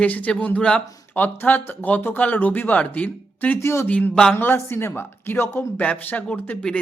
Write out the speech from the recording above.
এসেছে বন্ধুরা, অর্থাৎ গতকাল রবিবার দিন তৃতীয় দিন বাংলা সিনেমা কীরকম ব্যবসা করতে পেরেছে।